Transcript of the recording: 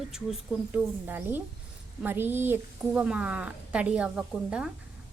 చూసుకుంటూ ఉండాలి. మరీ ఎక్కువ తడి అవ్వకుండా.